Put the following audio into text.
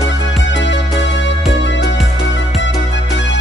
(no speech)